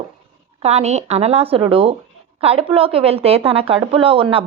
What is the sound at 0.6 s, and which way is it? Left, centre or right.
A woman's voice, right.